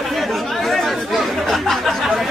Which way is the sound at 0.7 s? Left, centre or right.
Centre.